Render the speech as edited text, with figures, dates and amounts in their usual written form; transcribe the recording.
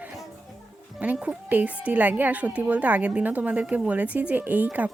মানে খুব টেস্টি লাগে। আর সত্যি বলতে আগের দিনও তোমাদেরকে বলেছি যে এই কাকু।